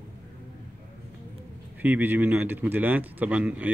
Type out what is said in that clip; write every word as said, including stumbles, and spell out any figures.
في بيجي منه عدة موديلات طبعا.